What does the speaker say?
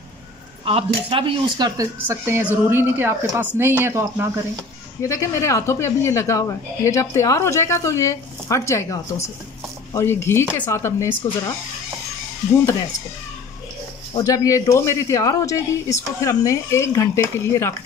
आप दूसरा भी यूज़ कर सकते हैं, ज़रूरी नहीं कि आपके पास नहीं है तो आप ना करें। ये देखें मेरे हाथों पे अभी ये लगा हुआ है, ये जब तैयार हो जाएगा तो ये हट जाएगा हाथों से। और ये घी के साथ हमने इसको ज़रा गूंदना है इसको। और जब ये डो मेरी तैयार हो जाएगी इसको फिर हमने 1 घंटे के लिए रख।